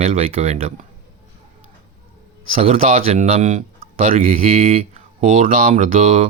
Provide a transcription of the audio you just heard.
மேல் வைக்க வேண்டும். சகிருதா சின்னம் பர்கிஹி பூர்ணாமிருது.